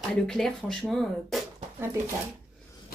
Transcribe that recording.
À Leclerc, franchement, impeccable.